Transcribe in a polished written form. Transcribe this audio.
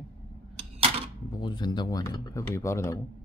먹어도 된다고 하네요. 회복이 빠르다고.